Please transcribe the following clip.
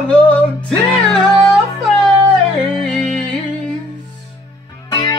Looked in her face.